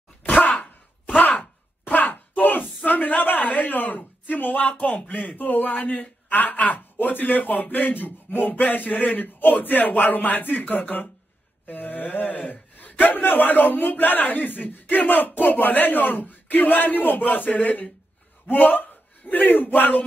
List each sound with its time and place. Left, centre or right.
0.2 s a sound: left
4.6 s speech: left
5.3 s speech: left